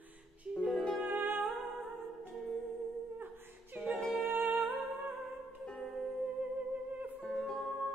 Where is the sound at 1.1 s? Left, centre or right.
Right.